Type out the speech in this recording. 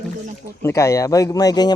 Hindi kaya. May ganyan.